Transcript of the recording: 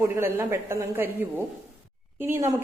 പൊടികളെല്ലാം പെട്ടെന്ന് അങ്ങ് കരിഞ്ഞു പോകും. ഇനി നമുക്ക്